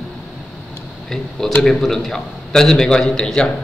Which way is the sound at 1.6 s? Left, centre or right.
Centre.